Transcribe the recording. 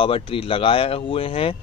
Tree लगाए हुए हैं।